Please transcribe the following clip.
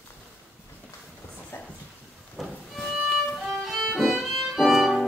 107.